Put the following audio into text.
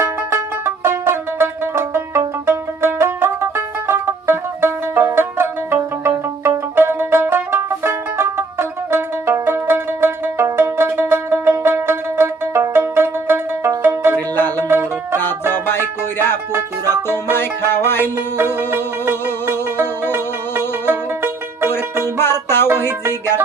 ওরে লাল মোরগটা জবাই কইরা পুতুরা তোমায় খাওয়াইমু। ওরে তোমার তা ওই জিজ্ঞাসা।